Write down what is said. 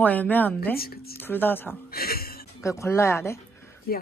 애매한데? 그치, 그치. 둘 다 사. 그래, 골라야 돼?